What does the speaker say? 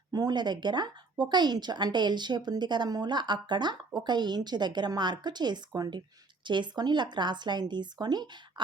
మూల దగ్గర 1 ఇంచు అంటే ఎల్ షేప్ ఉంది కదా మూల, అక్కడ 1 ఇంచు దగ్గర మార్క్ చేసుకోండి. చేసుకొని ఇలా క్రాస్ లైన్ తీసుకొని.